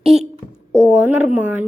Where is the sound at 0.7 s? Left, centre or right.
Right.